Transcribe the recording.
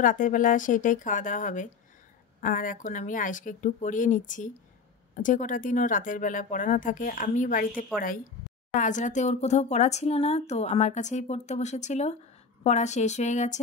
রাতের বেলা সেইটাই খাওয়া দাওয়া হবে। আর এখন আমি আয়ুষকে একটু পড়িয়ে নিচ্ছি। যে কটা দিন ওর রাতের বেলা পড়ানো থাকে আমি বাড়িতে পড়াই। আজ রাতে ওর কোথাও পড়া ছিল না, তো আমার কাছেই পড়তে বসেছিল। পড়া শেষ হয়ে গেছে।